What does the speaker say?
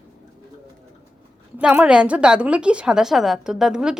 আমার র্যাঞ্চোর দাঁতগুলো কি সাদা সাদা, তোর দাঁতগুলো।